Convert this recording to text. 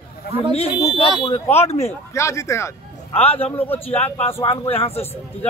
Guinness book of record में क्या जीते हैं आज? आज हम लोग को चिराग पासवान को यहाँ से टिकट।